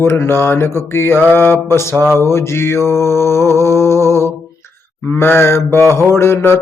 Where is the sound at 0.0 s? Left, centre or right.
Left.